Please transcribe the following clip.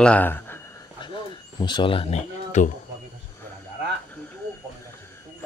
Lah, musola nih, tuh.